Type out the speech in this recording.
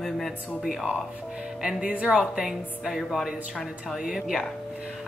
Movements will be off. And these are all things that your body is trying to tell you. Yeah.